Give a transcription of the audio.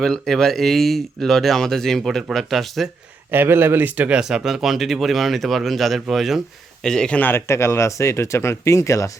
এবার এই লটে আমাদের যে ইম্পোর্টেড প্রোডাক্ট আসছে অ্যাভেলেবেল স্টকে আছে, আপনার কোয়ান্টিটি পরিমাণও নিতে পারবেন যাদের প্রয়োজন। এই যে এখানে আরেকটা কালার আছে, এটা হচ্ছে আপনার পিঙ্ক কালার।